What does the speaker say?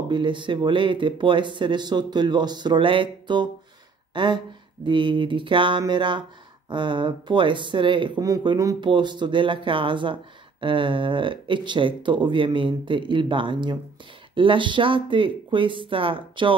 Se volete, può essere sotto il vostro letto di camera, può essere comunque in un posto della casa, eccetto ovviamente il bagno. Lasciate questa ciotola.